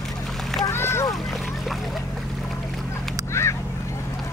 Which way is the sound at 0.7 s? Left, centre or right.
Left.